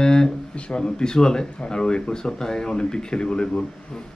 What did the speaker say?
পিছুৱালে আৰু 21ত তাই অলিম্পিক খেলিবলৈ গ'ল।